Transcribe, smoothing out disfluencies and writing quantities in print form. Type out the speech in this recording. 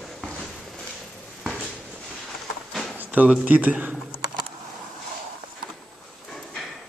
Сталактиты.